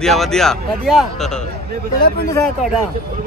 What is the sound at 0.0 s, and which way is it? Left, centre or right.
Speech, centre.